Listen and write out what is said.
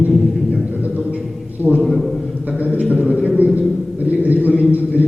Клиента. Это очень сложная такая вещь, которая требует.